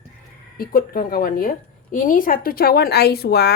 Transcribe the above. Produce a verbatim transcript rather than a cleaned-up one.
Ikut kawan-kawan ya. Ini satu cawan air suam.